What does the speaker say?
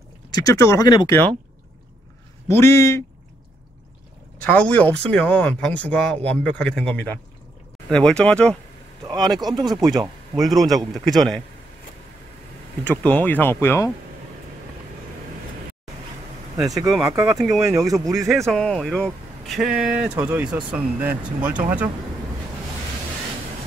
직접적으로 확인해 볼게요. 물이 좌우에 없으면 방수가 완벽하게 된 겁니다. 네, 멀쩡하죠? 저 안에 검정색 보이죠? 물 들어온 자국입니다. 그 전에 이쪽도 이상 없고요. 네, 지금 아까 같은 경우에는 여기서 물이 새서 이렇게 젖어 있었었는데 지금 멀쩡하죠?